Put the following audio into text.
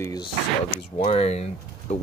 These wiring. The